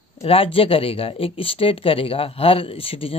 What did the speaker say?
राज्य करेगा, एक स्टेट करेगा, हर सिटीजन।